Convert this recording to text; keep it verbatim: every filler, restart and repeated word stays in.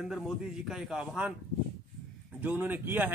नरेंद्र मोदी जी का एक आह्वान जो उन्होंने किया है।